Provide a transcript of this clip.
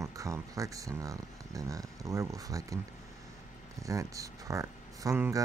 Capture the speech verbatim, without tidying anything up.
More complex than a, than a werewolf lichen, 'cause that's part fungi.